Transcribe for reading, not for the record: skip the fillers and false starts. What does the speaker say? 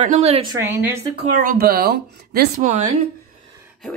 Starting the litter train. There's the coral bow. This one, I